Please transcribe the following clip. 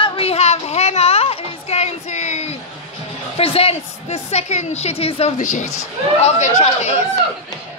We have Henna, who's going to present the second shittiest of the shit of the trashies.